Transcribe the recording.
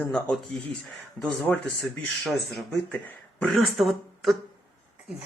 Отъебись. Дозвольте собі щось зробити. Просто от.